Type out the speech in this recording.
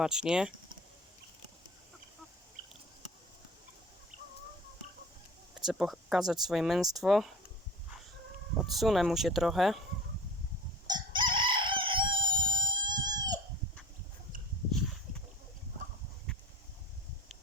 Nie? Chcę pokazać swoje męstwo. Odsunę mu się trochę.